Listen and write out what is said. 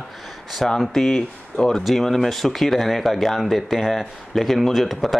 शांति और जीवन में सुखी रहने का ज्ञान देते हैं, लेकिन मुझे तो पता।